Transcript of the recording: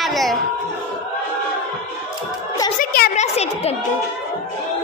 सबसे camera set कर दो।